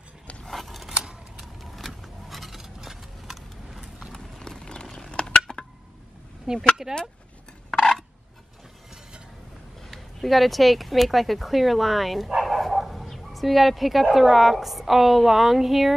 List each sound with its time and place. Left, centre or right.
0.5 s scissors: centre
1.4 s vehicle: centre
2.0 s a sound: centre
4.1 s clip-clop: centre
4.9 s a sound: centre
6.5 s speech: right
9.8 s speech: centre
12.4 s bow-wow: centre
14.1 s a woman's voice: centre